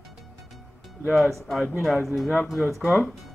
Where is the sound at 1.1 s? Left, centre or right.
Centre.